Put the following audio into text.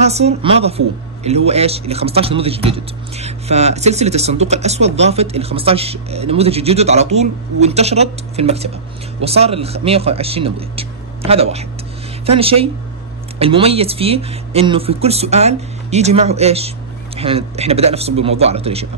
المعاصر ما ضافوه، اللي هو إيش؟ ال 15 نموذج الجدد. فسلسله الصندوق الأسود ضافت ال 15 نموذج الجدد على طول وانتشرت في المكتبة، وصار ال 120 نموذج. هذا واحد. ثاني شيء المميز فيه انه في كل سؤال يجي معه إيش؟ إحنا بدأنا في صلب الموضوع على طول يا شباب.